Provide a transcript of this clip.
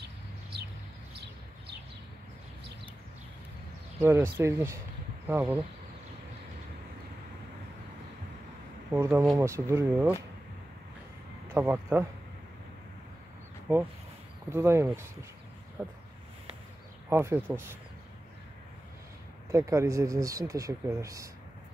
Böylesi de ilginç. Ne yapalım? Burada maması duruyor. Tabakta. O kutudan yemek istiyor. Hadi. Afiyet olsun. Tekrar izlediğiniz için teşekkür ederiz.